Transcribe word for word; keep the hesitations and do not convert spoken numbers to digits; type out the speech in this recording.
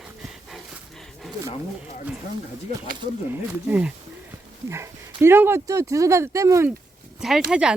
진짜 나무 앙상 가지가 다 떨어졌네, 그지? 네. 이런 것도 주워다 떼면 잘 타지 않.